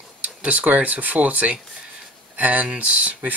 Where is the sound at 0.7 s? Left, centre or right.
Right.